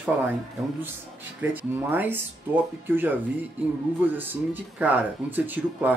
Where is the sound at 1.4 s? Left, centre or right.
Centre.